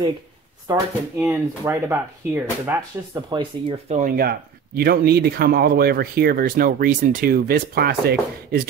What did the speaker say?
It starts and ends right about here. So that's just the place that you're filling up. You don't need to come all the way over here. There's no reason to. This plastic is